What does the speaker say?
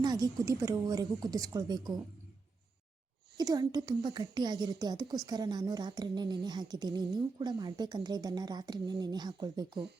ಚೆನ್ನಾಗಿ ಕುದಿ ಬರುವವರೆಗೂ ಕುದಿಸ್ಕೊಳ್ಬೇಕು. ಇದು ಅಂಟು ತುಂಬ ಗಟ್ಟಿಯಾಗಿರುತ್ತೆ, ಅದಕ್ಕೋಸ್ಕರ ನಾನು ರಾತ್ರಿನೇ ನೆನೆ ಹಾಕಿದ್ದೀನಿ. ನೀವು ಕೂಡ ಮಾಡಬೇಕಂದ್ರೆ ಇದನ್ನು ರಾತ್ರಿನೇ ನೆನೆ ಹಾಕ್ಕೊಳ್ಬೇಕು.